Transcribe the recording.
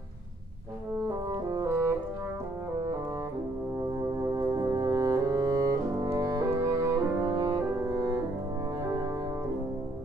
(no speech)